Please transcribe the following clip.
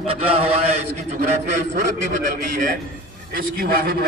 बदला हुआ है, इसकी जुग्राफियाई सूरत भी बदल गई है। इसकी वाहिद।